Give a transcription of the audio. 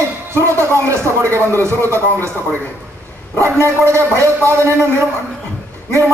ಸುರೂತ ಕಾಂಗ್ರೆಸ್ ಕೊಡುಗೆ ಬಂದರು, ಸುರೂತ ಕಾಂಗ್ರೆಸ್ ಕೊಡುಗೆ. ರಡ್ನೇ ಕೊಡುಗೆ ಭಯೋತ್ಪಾದನೆಯನ್ನು ನಿರ್ಮಾಣ.